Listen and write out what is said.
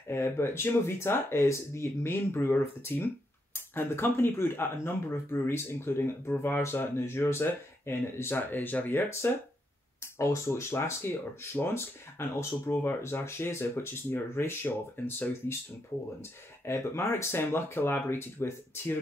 But Ziemowita is the main brewer of the team, and the company brewed at a number of breweries, including Browar Zajarze in Zawiercie, also Ślaski or Śląsk, and also Browar Zarzieje, which is near Rzeszów in southeastern Poland. But Marek Semla collaborated with